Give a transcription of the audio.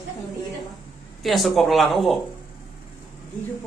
Tem essa cobra lá não, vó? Diz o